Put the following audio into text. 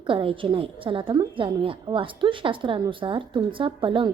करायची नाही. चला तर मग जाणूया. वास्तुशास्त्रानुसार तुमचा पलंग.